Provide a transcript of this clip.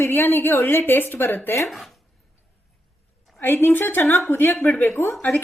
ಬಿರಿಯಾನಿಗೆ ಒಳ್ಳೆ ಟೇಸ್ಟ್ ಬರುತ್ತೆ. 5 ನಿಮಿಷ ಚೆನ್ನಾಗಿ ಕುದಿಯಕ್ ಬಿಡಬೇಕು. ಅದಕ್ಕೆ.